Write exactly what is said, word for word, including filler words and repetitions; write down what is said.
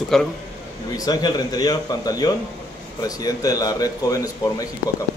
¿Tu cargo? Luis Ángel Rentería Pantaleón, presidente de la Red Jóvenes por México Acapulco.